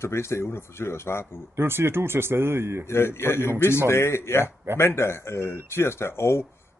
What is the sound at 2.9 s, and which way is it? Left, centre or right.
Speech, left.